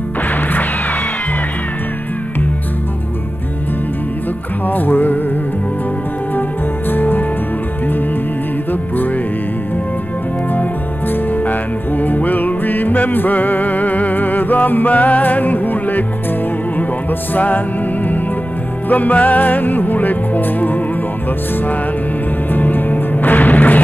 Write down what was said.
Who will be the coward? Who will be the brave? And who will remember the man who lay cold on the sand? The man who lay cold on the sand.